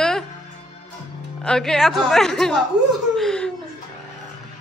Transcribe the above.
Ok, attendez. 1, 2, 3. Ouh.